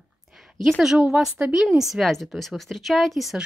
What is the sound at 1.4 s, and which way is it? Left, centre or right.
Speech, centre.